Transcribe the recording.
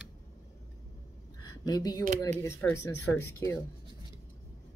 Maybe you are going to be this person's first kill.